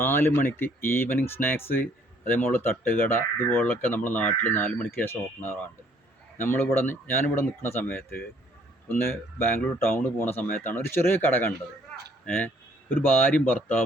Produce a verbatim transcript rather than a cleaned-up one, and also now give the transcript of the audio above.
നാല് മണിക്ക് evening snacks, അതേപോലെ തട്ടുകട, ഇതുപോലൊക്കെ നമ്മുടെ നാട്ടിൽ നാല് മണിക്ക് ശേഷം ഓപ്പൺ ആവാറുണ്ട്. നമ്മളിവിടെ ഞാനിവിടെ നിൽക്കുന്ന സമയത്ത് ഒന്ന് ബാംഗ്ലൂർ ടൗണിൽ പോണ സമയത്താണ് ഒരു ചെറിയ കട കണ്ടത്. ഏ ഒരു ഭാര്യയും ഭർത്താവും.